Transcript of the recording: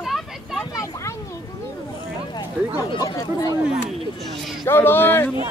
There you go. Up and away. Go, line.